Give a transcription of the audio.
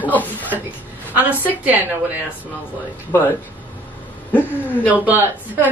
Smells like. On a sick day, I know what ass smells like. But. No buts.